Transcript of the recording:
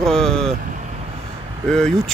YouTube.